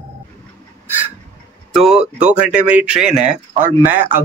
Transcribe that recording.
तो 2 घंटे मेरी ट्रेन है और मैं।